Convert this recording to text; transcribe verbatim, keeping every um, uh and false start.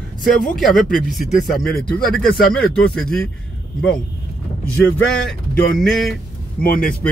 C'est vous qui avez plébiscité Samuel Eto'o. C'est-à-dire que Samuel Eto'o se dit, bon, je vais donner mon expérience.